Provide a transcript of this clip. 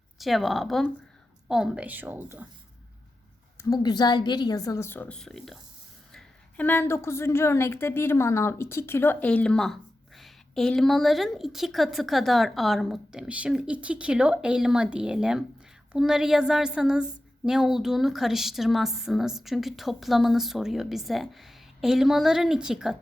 Cevabım 15 oldu. Bu güzel bir yazılı sorusuydu. Hemen 9. örnekte bir manav 2 kilo elma. Elmaların 2 katı kadar armut demiş. Şimdi 2 kilo elma diyelim. Bunları yazarsanız ne olduğunu karıştırmazsınız. Çünkü toplamını soruyor bize. Elmaların 2 katı.